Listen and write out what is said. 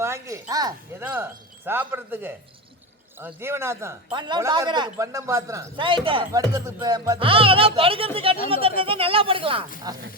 வாங்கி ஏதோ சாப்பிடுறதுக்கு ஜீவனாத்தம் பண்ணலாம் பாக்குறேன். பண்டம் பாத்திரம் ரைட்டு. படுக்கிறதுக்கு அதான் படுக்கிறதுக்கு கட்டில் மத்தம் இருந்தா நல்லா படுக்கலாம்.